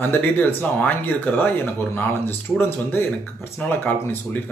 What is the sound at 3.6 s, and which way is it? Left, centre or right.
Speech, left.